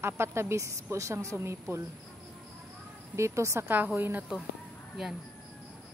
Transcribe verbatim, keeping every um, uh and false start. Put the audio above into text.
Apat na beses po siyang sumipol. Dito sa kahoy na to. Yan.